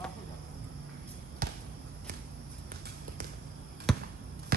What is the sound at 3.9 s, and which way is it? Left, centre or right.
Basketball bounce, centre.